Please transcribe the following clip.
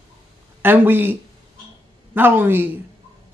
And we not only